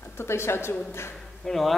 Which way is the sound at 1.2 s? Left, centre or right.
Centre.